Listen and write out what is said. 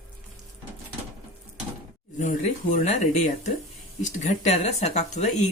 ನೋಡ್ರಿ, ಹೂರ್ಣ ರೆಡಿ ಆಯ್ತು. ಇಷ್ಟು ಗಟ್ಟಿ ಆದ್ರೆ ಸಾಕಾಗ್ತದೆ. ಈಗ.